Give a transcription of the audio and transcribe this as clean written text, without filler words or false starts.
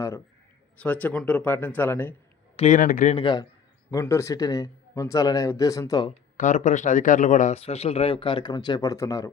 స్వచ్ఛ గుంటూరు పాటించాలని, clean and గ్రీన్గా గుంటూరు సిటీని ఉంచాలనే ఉద్దేశంతో కార్పొరేషన్ అధికారులు కూడా స్పెషల్ డ్రైవ్ కార్యక్రమం చేపడుతున్నారు.